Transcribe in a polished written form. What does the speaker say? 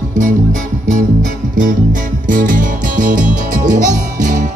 Hoy nomás.